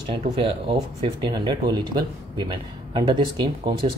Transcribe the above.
Of 1500 to eligible women. Under this scheme, कौन सी?